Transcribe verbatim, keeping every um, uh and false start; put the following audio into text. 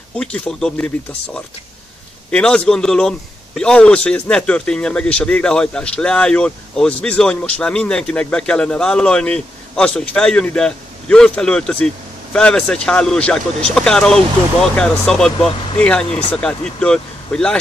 Úgy ki fog dobni, mint a szart. Én azt gondolom, hogy ahhoz, hogy ez ne történjen meg és a végrehajtás leálljon, ahhoz bizony most már mindenkinek be kellene vállalni azt, hogy feljön ide, jól felöltözik, felvesz egy hálózsákot, és akár autóba, akár a szabadba néhány éjszakát itt tölt, hogy lássa.